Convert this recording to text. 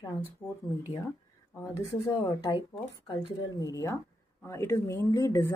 Transport media. This is a type of cultural media. It is mainly designed.